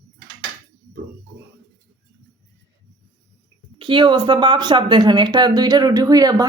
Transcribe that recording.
কি অবস্থা, বাপ সাপ দেখেন, একটা দুইটা রুটি কইরা।